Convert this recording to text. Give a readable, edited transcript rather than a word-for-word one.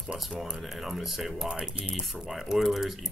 plus 1, and I'm going to say ye for y Eulers.